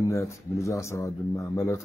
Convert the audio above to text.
ንብዙሓት ሰባት ድማ መልእኽቲ።